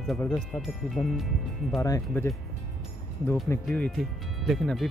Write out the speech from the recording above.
ज़बरदस्त था। तकरीबन 12-1 बजे धूप निकली हुई थी, लेकिन अभी।